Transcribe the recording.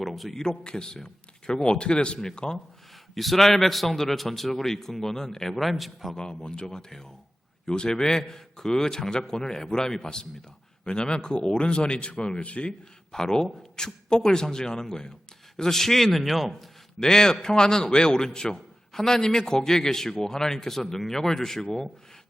라고 해서 이렇게 했어요. 결국 어떻게 됐습니까? 이스라엘 백성들을 전체적으로 이끈 거는 에브라임 지파가 먼저가 돼요. 요셉의 그 장자권을 에브라임이 받습니다. 왜냐하면 그 오른손이 것이 바로 축복을 상징하는 거예요. 그래서 시인은요, 내 평안은 왜 오른쪽? 하나님이 거기에 계시고 하나님께서 능력을 주시고